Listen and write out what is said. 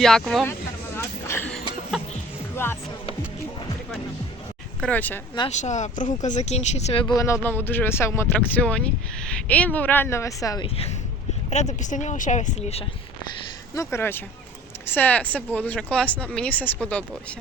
Як вам? Класно. Прикольно. Коротше, наша прогулка закінчується. Ми були на одному дуже веселому атракціоні. І він був реально веселий. Правда, після нього ще веселіше. Ну, коротше, все було дуже класно, мені все сподобалося.